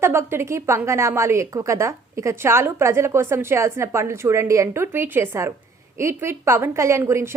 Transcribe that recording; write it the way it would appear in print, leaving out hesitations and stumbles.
భక్తుడికి పంగనామాలు ఎక్కువ కదా, ఇక చాలు, ప్రజల కోసం చేయాల్సిన పనులు చూడండి అంటూ ట్వీట్ చేశారు. ఈ ట్వీట్ పవన్ కళ్యాణ్ గురించి.